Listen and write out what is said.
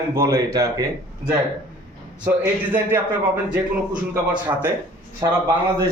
বলে এটাকে। যাই, সো এই ডিজাইনটি আপনারা পাবেন যে কোনো কুশন কাভার সাথে সারা বাংলাদেশ।